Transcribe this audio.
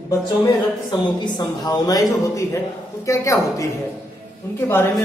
बच्चों में रक्त समूह की संभावनाएं जो होती है वो क्या क्या होती है, उनके बारे में।